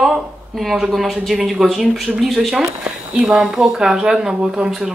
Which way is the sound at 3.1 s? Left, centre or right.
Right.